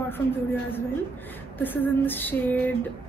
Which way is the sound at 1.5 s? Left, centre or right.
Centre.